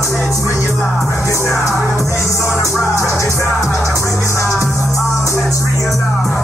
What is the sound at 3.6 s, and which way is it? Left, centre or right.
Music, centre.